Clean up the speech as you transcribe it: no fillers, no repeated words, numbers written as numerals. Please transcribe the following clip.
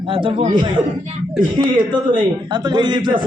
आता बोलताय. येतच नाही. आता काही गुरुजीच्या.